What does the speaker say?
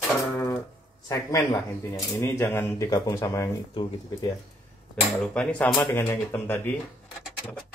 Per segmen lah intinya. Ini jangan digabung sama yang itu gitu-gitu ya. Dan nggak lupa ini sama dengan yang hitam tadi.